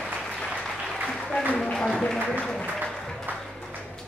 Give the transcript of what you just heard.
Ichanno qualche.